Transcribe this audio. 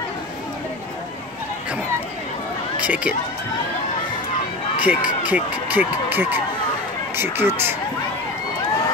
Come on. Kick it. Kick, kick, kick, kick. Kick it.